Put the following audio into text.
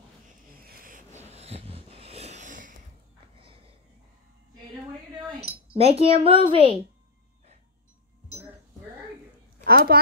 Jayden, what are you doing? Making a movie. Where are you? Up.